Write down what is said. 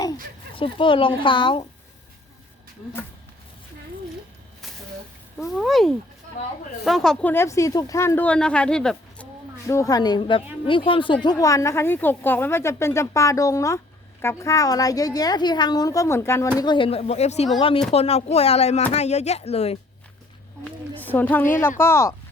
ซุปเปอร์รองเท้า โอ้ย ต้องขอบคุณ FC ทุกท่านด้วยนะคะ ที่แบบ ดูค่ะนี่แบบมีความสุขทุกวันนะคะ ที่กกอกไม่ว่าจะเป็นจำปาดงเนาะกับข้าวอะไรเยอะแยะที่ทางนู้นก็เหมือนกันวันนี้ก็เห็นบอก FC บอกว่ามีคนเอากล้วยอะไรมาให้เยอะแยะเลย ส่วนทางนี้เราก็